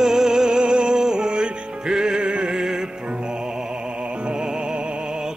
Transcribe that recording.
Pe.